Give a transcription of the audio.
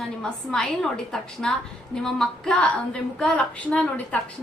ನಿಮ್ಮ ಸ್ಮೈಲ್ ನೋಡಿದ ತಕ್ಷಣ, ನಿಮ್ಮ ಮಕ್ಕ ಅಂದ್ರೆ ಮುಖ ಲಕ್ಷಣ ನೋಡಿದ ತಕ್ಷಣ.